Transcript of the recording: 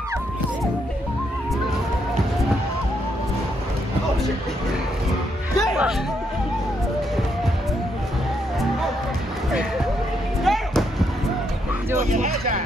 Oh shit. Damn! Do it.